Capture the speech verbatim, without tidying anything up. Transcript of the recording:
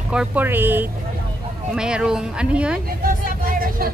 Corporate. Mayroong, ano yun?